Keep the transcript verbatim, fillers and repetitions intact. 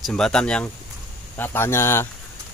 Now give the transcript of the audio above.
Jembatan yang katanya.